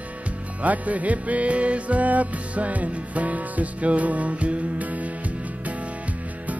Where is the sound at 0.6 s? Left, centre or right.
Right.